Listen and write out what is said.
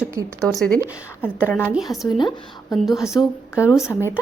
ಚುಕ್ಕಿ ಇಟ್ಟು ತೋರಿಸಿದ್ದೀನಿ. ಅದೇ ಥರನಾಗಿ ಹಸುವಿನ ಒಂದು ಹಸು ಕರು ಸಮೇತ.